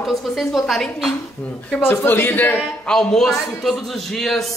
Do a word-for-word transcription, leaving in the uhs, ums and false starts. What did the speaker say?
Então, se vocês votarem em mim, hum. irmão, se eu for líder, quiser, almoço todos os dias.